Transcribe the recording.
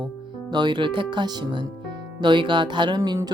너희를 택하심은 너희가 다른 민족